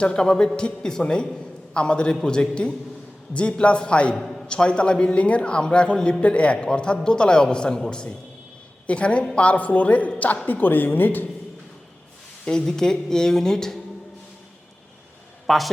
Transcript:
কাবাবের ঠিক পিছনেই আমাদের এই প্রজেক্টটি। G+5 ছয়তলা বিল্ডিংয়ের আমরা এখন লিফটের 1 অর্থাৎ দোতলায় অবস্থান করছি। এখানে পার ফ্লোরে 4টি করে ইউনিট, এইদিকে এ ইউনিট, পাশে।